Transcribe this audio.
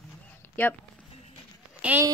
Yep.